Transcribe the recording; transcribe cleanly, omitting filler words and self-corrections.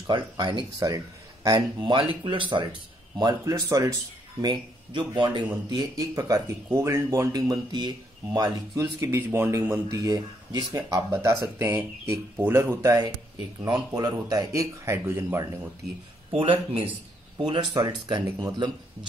Called ionic solid. And molecular solids, molecular solids में जो bonding बनती है एक प्रकार की कोवेलेंट बॉन्डिंग बनती है, मॉलिक्यूल्स के बीच बॉन्डिंग बनती है, जिसमें आप बता सकते हैं एक पोलर होता है, एक नॉन पोलर होता है, एक हाइड्रोजन बॉन्डिंग होती है। Polar means, polar solids कहने का मतलब।